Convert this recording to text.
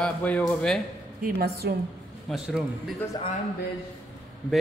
Bo yogo be? Hi mushroom. Mushroom. Because I'm veg.